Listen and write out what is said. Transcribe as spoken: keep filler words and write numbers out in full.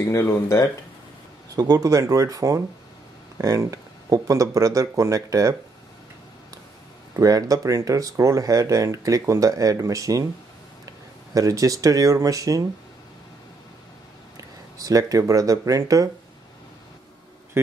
Signal on that. So go to the Android phone and open the Brother Connect app. To add the printer, scroll ahead and click on the add machine. Register your machine. Select your Brother printer. So